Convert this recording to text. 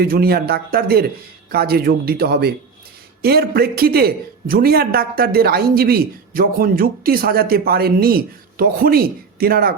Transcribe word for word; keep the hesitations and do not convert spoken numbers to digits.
Junior ডাক্তারদের কাজে যোগ দিতে হবে। এর প্রেক্ষিতে জুনিয়র ডাক্তারদের আইনজীবী যখন যুক্তি সাজাতে পারেননি, তখনই তেনারা।